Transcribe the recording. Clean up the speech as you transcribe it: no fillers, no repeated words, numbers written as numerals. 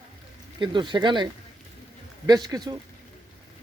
কিন্তু সেখানে বেশ কিছু।